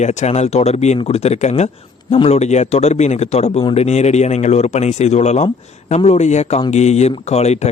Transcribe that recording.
Channel தொடர்பு எண் கொடுத்துருக்காங்க. நம்மளுடைய தொடர்பு எனக்கு தொடர்பு கொண்டு நேரடியாக நீங்கள் விற்பனை செய்து கொள்ளலாம். நம்மளுடைய காங்கேயம் காலை.